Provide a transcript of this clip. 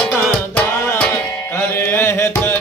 دا۔ کر۔